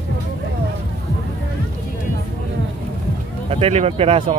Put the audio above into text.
Ate, 5 pirasong.